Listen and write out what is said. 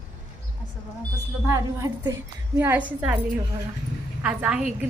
असं बघा कसलं भारी वाटते. मी अशीच आली आहे बघा. आज आहे.